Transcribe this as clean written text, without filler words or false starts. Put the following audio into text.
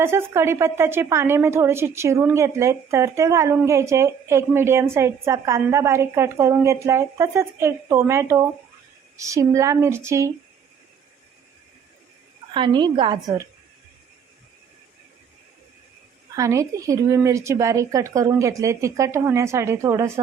तसंच कढीपत्त्याचे पाने मी थोडेसे चिरून घेतले, तर ते घालून घ्यायचे. एक मीडियम साईजचा कांदा बारीक कट करून घेतला आहे. तसंच एक टोमॅटो, शिमला मिरची आणि गाजर आणि हिरवी मिरची बारीक कट करून घेतले, तिखट होण्यासाठी थोडंसं.